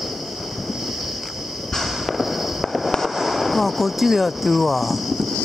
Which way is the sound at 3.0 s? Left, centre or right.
Centre.